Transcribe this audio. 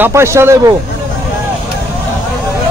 কাপাইসা দেবো।